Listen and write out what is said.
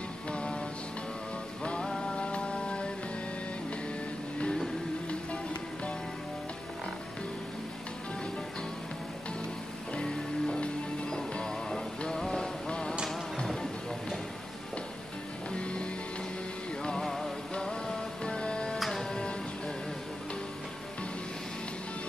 Us abiding in you. You are the vine, we are the branches.